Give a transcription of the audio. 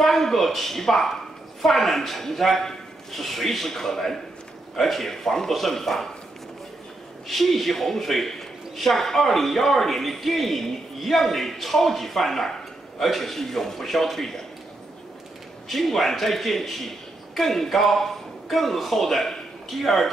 单个堤坝泛滥成灾是随时可能，而且防不胜防。信息洪水像2012年的电影一样的超级泛滥，而且是永不消退的。尽管在建起更高、更厚的第二。